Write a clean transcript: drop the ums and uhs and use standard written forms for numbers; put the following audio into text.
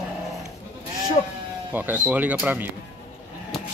Qualquer cor liga pra mim, viu?